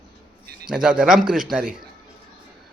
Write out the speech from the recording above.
नाही, जाऊ द्या. रामकृष्ण हरी.